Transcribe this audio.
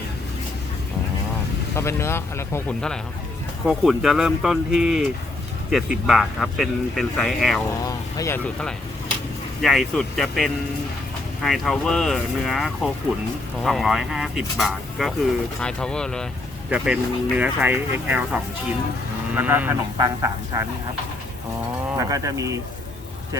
อ๋อถ้าเป็นเนื้ออะไรโคขุนเท่าไหร่ครับ โคขุนจะเริ่มต้นที่ 70 บาทครับ เป็นไซส์ L อ๋อถ้าใหญ่สุดเท่าไหร่ ใหญ่สุดจะเป็น High Tower เนื้อโคขุน อ๋อ 250 บาท ก็คือ High Tower เลย จะเป็นเนื้อไซส์ XL 2 ชิ้น แล้วก็ขนมปัง 3 ชั้นครับ อ๋อ แล้วก็จะมี